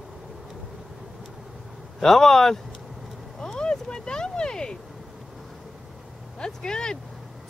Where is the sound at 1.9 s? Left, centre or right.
Centre.